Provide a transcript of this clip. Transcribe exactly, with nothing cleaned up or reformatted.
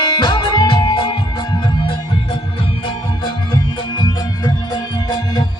હા.